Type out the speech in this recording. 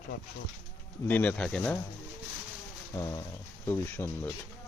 দিনে থাকে না? খুবই সুন্দর।